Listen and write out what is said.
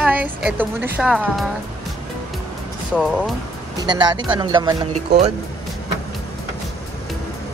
Guys, eto muna siya. So, tignan natin kung anong laman ng likod.